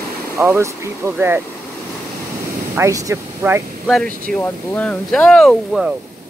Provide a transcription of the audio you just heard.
All those people that I used to write letters to on balloons. Oh, whoa.